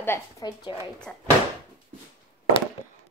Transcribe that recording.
The refrigerator.